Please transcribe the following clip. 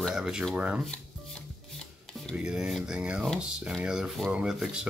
Ravager Wurm. Did we get anything else? Any other foil mythics so